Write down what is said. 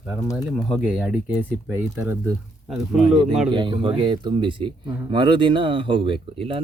ಪ್ರಾರಂಭದಲ್ಲಿ ಹೊಗೆ, ಅಡಿಕೆ ಸಿಪ್ಪೆ ಈ ಥರದ್ದು ಅದು ಫುಲ್ಲು ಮಾಡಬೇಕು. ಹೊಗೆ ತುಂಬಿಸಿ ಮರುದಿನ ಹೋಗಬೇಕು. ಇಲ್ಲ.